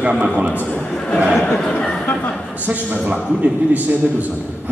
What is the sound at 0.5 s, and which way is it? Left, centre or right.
Speech, left.